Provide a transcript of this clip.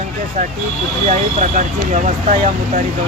जनतेसाठी कुठल्याही प्रकारची व्यवस्था या मुतारी.